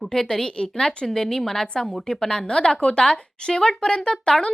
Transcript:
कुठेतरी एकनाथ शिंदेंनी मनाचा मोठेपणा न दाखवता शेवटपर्यंत ताणून